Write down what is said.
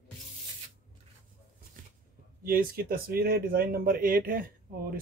ये इसकी तस्वीर है, डिज़ाइन नंबर 8 है और।